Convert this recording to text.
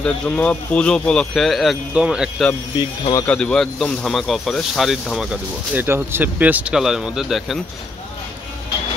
জন্য পুজো উপলক্ষে একদম একটা বিগ ধামাকা দিব, একদম ধামাকা অফারে শাড়ির ধামাকা দিব। এটা হচ্ছে পেস্ট কালারের মধ্যে দেখেন।